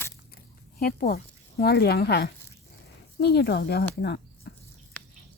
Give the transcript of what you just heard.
เห็ดปวกหัวเหลืองค่ะ มีอยู่ดอกเดียวค่ะพี่น้อง